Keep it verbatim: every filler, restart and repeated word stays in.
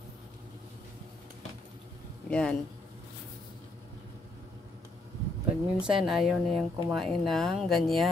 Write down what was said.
Yan. Pag minsan ayaw na yang kumain ng ganyan.